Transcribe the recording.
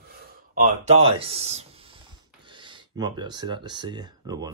Our dice. You might be able to see that. Let's see.